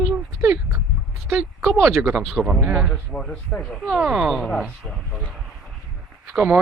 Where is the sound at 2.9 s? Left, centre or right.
Centre.